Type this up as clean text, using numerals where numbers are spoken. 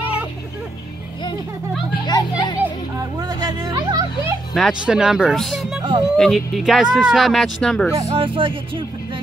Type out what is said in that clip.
All right, what do they gotta do? Match the numbers. And you guys just gotta match numbers. Yeah, so they get two.